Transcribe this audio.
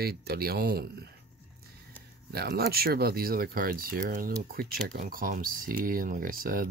DeLeon. Now, I'm not sure about these other cards here. I'll do a quick check on column C, and like I said,